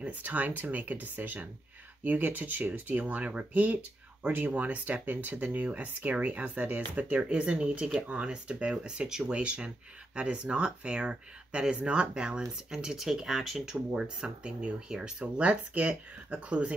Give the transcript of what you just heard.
And it's time to make a decision. You get to choose. Do you want to repeat or do you want to step into the new, as scary as that is? But there is a need to get honest about a situation that is not fair, that is not balanced, and to take action towards something new here. So let's get a closing.